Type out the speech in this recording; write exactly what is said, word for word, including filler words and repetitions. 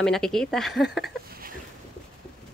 Kami nakikita.